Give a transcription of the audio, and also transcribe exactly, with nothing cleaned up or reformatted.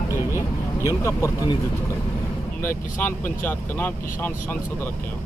हुए ये उनका प्रतिनिधित्व करते हैं। हमने किसान पंचायत का नाम किसान संसद रखा।